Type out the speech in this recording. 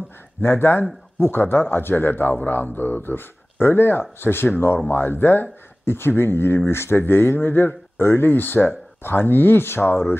neden bu kadar acele davrandığıdır. Öyle ya, seçim normalde 2023'te değil midir? Öyleyse paniği çağrıştıracak.